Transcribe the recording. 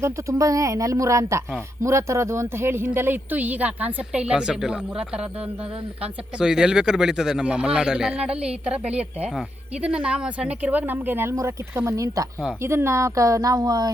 ಅಂತೂ ತುಂಬಾನೇ ನೆಲ್ಮುರ ಅಂತ ಮುರ ತರೋದು ಅಂತ ಹೇಳಿ ಹಿಂದೆಲ್ಲ ಇತ್ತು. ಈಗ ಕಾನ್ಸೆಪ್ಟೇ ಇಲ್ಲ ಬಿಡಿ, ಮುರ ತರೋದು ಅನ್ನೋದೊಂದು ಕಾನ್ಸೆಪ್ಟ್. ಸೊ ಇದು ಎಲ್ಲಿ ಬೇಕಾದ್ರೂ ಬೆಳೀತದೆ ನಮ್ಮ ಮಲೆನಾಡಲ್ಲಿ. ಮಲೆನಾಡಲ್ಲಿ ಈ ತರ ಬೆಳೆಯುತ್ತೆ. ಇದನ್ನ ನಾವು ಸಣ್ಣಕ್ಕಿರುವಾಗ ನಮ್ಗೆ ನೆಲ್ಮುರ ಕಿತ್ಕೊಂಬನ್ನಿ ಅಂತ ಇದನ್ನ ನಾವು.